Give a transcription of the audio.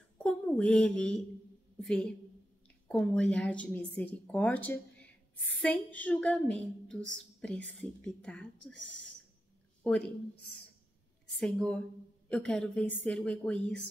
Como ele vê, com um olhar de misericórdia, sem julgamentos precipitados. Oremos. Senhor, eu quero vencer o egoísmo.